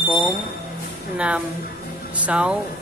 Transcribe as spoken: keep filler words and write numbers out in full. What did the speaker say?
Bốn, năm, sáu.